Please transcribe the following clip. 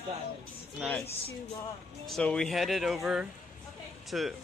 Nice. Too long. So we headed over to.